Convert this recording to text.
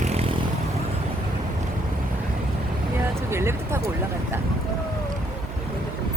이야, 저기 엘리베이터 타고 올라간다.